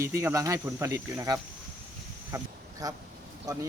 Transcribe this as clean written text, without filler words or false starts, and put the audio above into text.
ที่กำลังให้ผลผลิตอยู่นะครับ ครับ ตอนนี้